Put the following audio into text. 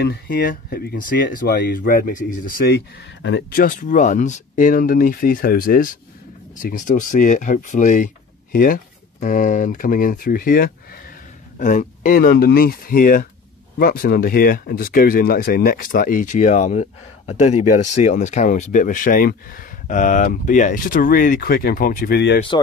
In here, hope you can see it. This is why I use red, makes it easy to see. And it just runs in underneath these hoses, so you can still see it hopefully here, and coming in through here, and then in underneath here, wraps in under here, and just goes in, like I say, next to that EGR. I don't think you'll be able to see it on this camera, which is a bit of a shame. But yeah, it's just a really quick impromptu video. Sorry.